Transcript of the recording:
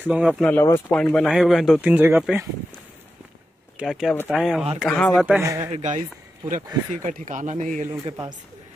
लोग अपना lovers point बनाए हुए हैं 2-3 जगह पे। क्या क्या बताएं हम, कहाँ बताएं गाइस, पूरा खुशी का ठिकाना नहीं ये लोगों के पास।